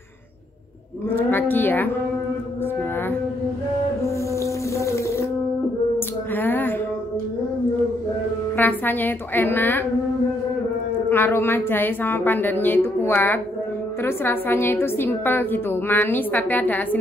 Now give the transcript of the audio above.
Lagi ya. Bismillah. Rasanya itu enak. Aroma jahe sama pandannya itu kuat. Terus rasanya itu simple gitu, manis tapi ada asin.